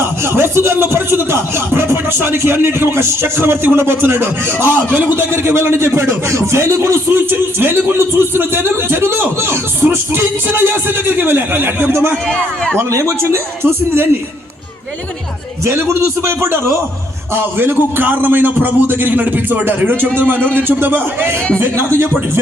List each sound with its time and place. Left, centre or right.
0.0 s speech: right
7.2 s speech: right
12.7 s a man's voice: right
15.6 s a man's voice: right